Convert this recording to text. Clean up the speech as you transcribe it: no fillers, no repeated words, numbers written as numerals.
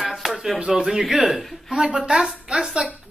First few episodes, and you're good. I'm like, but that's like.